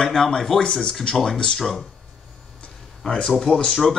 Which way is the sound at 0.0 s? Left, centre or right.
Centre.